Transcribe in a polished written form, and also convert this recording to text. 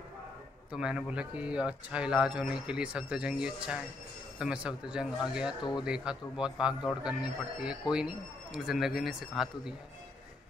तो मैंने बोला कि अच्छा इलाज होने के लिए सफदरजंग ही अच्छा है। तो मैं सफदरजंग आ गया, तो देखा तो बहुत भाग दौड़ करनी पड़ती है। कोई नहीं, ज़िंदगी ने सिखा तो दिया है।